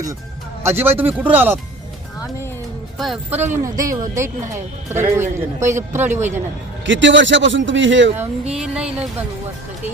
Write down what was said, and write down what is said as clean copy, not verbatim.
आजीबाई, तुम्ही कुठून आलात? आम्ही परळी दैट नाही, परळी वैजनाथ, पहिले परळी वैजनाथ. किती वर्षापासून तुम्ही हे? मी लय लय बनवू वाटतं ते.